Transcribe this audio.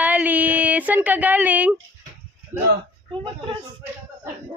Ali, saan ka galing?